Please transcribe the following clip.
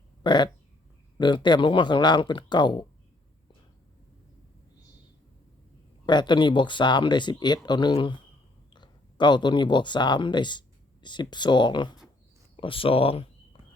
8เดินแต้มลงมาข้างล่างเป็น9 8ตัวนี้บวก3ได้11เอา1 9ตัวนี้บวก3ได้12เอา2